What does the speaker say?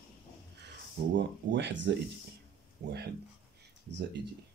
هو واحد زائد i، واحد زائد i.